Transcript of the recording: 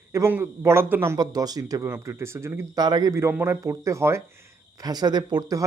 এবং বরাদ্দ number 10 interview aptitude টেস্টের জন্য। কিন্তু তার আগে বিড়ম্বনায় পড়তে হয়, ফ্যাসাদে পড়তে হয়।